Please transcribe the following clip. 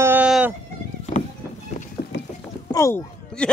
Oh!